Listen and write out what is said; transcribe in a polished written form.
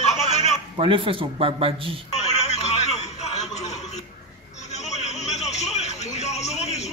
Pour aller faire son gbagbadji.